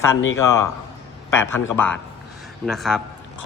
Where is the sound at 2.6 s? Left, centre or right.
Centre.